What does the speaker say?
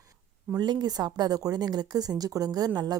முள்ளங்கி சாப்பிடாத குழந்தைங்களுக்கு செஞ்சு கொடுங்க, நல்லா.